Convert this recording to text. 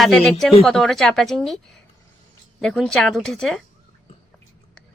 হাতে দেখছেন কত বড় চাপড়া চিংড়ি, দেখুন চাঁদ উঠেছে।